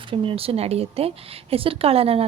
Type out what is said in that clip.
15 minutes ನಡೆಯುತ್ತೆ. ಹೆಸರು ಕಾಳನ್ನು.